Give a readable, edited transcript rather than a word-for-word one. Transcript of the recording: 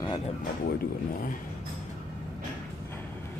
I'd have my boy do it now.